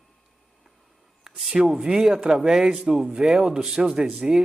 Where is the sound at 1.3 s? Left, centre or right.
Centre.